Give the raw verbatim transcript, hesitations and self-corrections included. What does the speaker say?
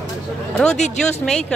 Rudy Juice Maker.